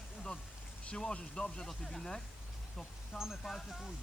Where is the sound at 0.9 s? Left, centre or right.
Left.